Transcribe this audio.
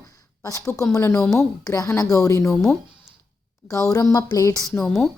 పసుపు కొమ్ముల నోము, గ్రహణ గౌరీ నోము, గౌరమ్మ ప్లేట్స్ నోము.